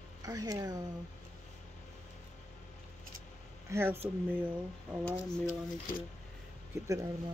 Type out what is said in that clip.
I have some mail, a lot of mail. I need to get that out of my